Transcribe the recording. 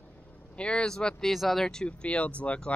Here's what these other two fields look like.